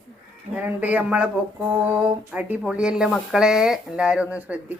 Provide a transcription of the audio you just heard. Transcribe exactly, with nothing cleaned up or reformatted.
അങ്ങനെയുണ്ട് നമ്മളെ പൊക്കോ. അടിപൊളിയല്ലേ മക്കളെ? എല്ലാവരും ഒന്ന് ശ്രദ്ധിക്കുക.